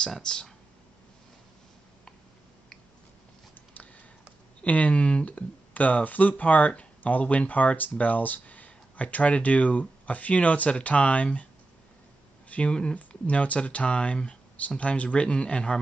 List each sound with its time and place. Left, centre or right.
0.2 s speech: centre
4.6 s speech: left
12.4 s a sound: left
13.1 s speech: left